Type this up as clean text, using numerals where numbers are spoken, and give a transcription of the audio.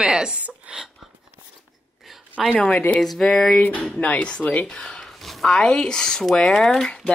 Miss. I know my days very nicely. I swear that.